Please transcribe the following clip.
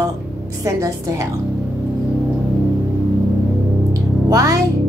Send us to hell. Why?